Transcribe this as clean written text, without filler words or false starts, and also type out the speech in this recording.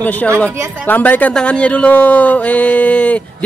Masya Allah. Lambaikan tangannya dulu.